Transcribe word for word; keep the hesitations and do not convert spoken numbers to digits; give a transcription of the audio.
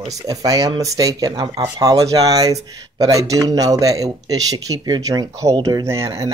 If I am mistaken, I apologize, but I do know that it, it should keep your drink colder than an